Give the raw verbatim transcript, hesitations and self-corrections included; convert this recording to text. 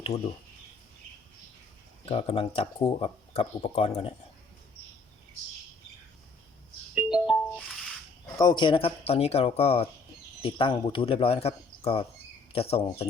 ทูธดู ก็กำลังจับคู่กับกับอุปกรณ์ก่อนเนี่ย ก็โอเคนะครับ ตอนนี้เราก็ ติดตั้งบลูทูธเรียบร้อยนะครับ ก็จะส่งสัญ